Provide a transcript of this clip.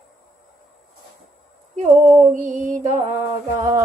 여기다가.